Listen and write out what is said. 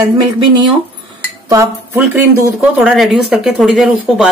Milk भी नहीं हो तो आप फुल क्रीम दूध को थोड़ा रिड्यूस करके थोड़ी देर उसको उबाल।